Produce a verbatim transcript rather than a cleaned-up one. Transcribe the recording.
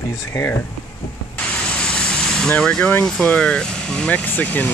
Hair. Now we're going for Mexican.